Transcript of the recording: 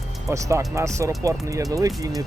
Ось так, у нас аеропорт не є великий, не